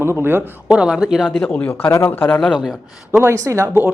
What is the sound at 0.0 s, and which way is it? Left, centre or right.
Speech, right.